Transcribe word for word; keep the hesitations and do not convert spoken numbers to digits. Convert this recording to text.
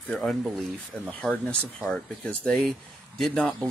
Their unbelief and the hardness of heart, because they did not believe.